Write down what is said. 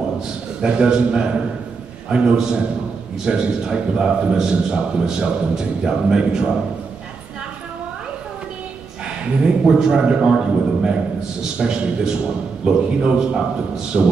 Once, but that doesn't matter. I know Sentinel. He says he's tight with Optimus since Optimus helped him take down Megatron. That's not how I heard it. It ain't worth trying to argue with a Magnus, especially this one. Look, he knows Optimus, so